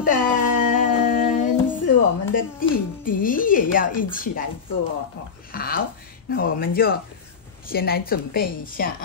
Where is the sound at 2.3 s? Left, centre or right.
Left.